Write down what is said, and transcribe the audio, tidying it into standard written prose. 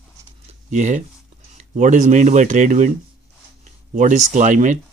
ये है। What is meant by trade wind, what is climate.